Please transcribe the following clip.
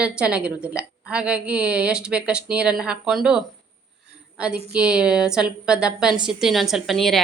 ಚೆನ್ನಾಗಿರುವುದಿಲ್ಲ. ಹಾಗಾಗಿ ಎಷ್ಟು ಬೇಕಷ್ಟು ನೀರನ್ನು ಹಾಕ್ಕೊಂಡು ಅದಕ್ಕೆ ಸ್ವಲ್ಪ ದಪ್ಪ ಅನಿಸಿತ್ತು, ಇನ್ನೊಂದು ಸ್ವಲ್ಪ ನೀರು.